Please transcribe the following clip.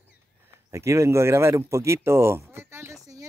Aquí vengo a grabar un poquito.